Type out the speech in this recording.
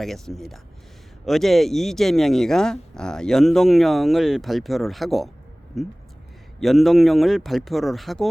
하겠습니다. 어제 이재명이가 연동령을 발표를 하고, 연동령을 발표를 하고.